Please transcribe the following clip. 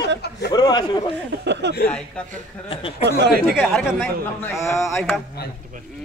बरोबर आहे. ऐका तर खरं. ठीक आहे, हरकत नाही. ऐका.